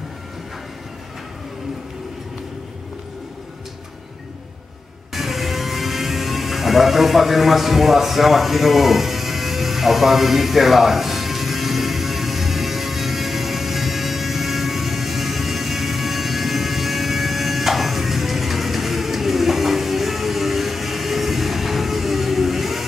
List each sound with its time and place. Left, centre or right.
5.1 s music: centre